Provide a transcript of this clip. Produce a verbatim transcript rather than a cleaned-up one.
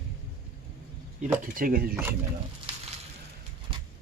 이렇게 제거해 주시면은.